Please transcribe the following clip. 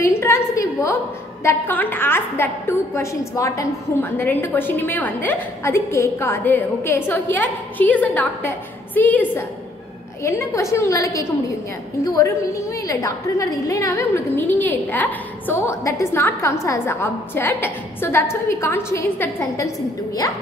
Intransitive verb that can't ask that two questions, what and whom. அந்த ரெண்டு கொஷினுமே வந்து அது கேட்காது. Okay, so here she is a doctor, she is என்ன question உங்களால் கேட்க முடியுங்க? இங்கே ஒரு மீனிங்குமே இல்லை. டாக்டருங்கிறது இல்லைனாவே உங்களுக்கு மீனிங்கே இல்லை. So that is not comes as a object. So that's why we can't change that sentence into a